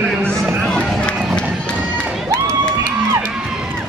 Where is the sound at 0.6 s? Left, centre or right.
Centre.